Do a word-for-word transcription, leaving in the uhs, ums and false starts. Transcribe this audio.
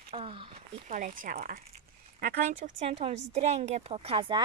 O, i poleciała. Na końcu chcę tą wzdręgę pokazać.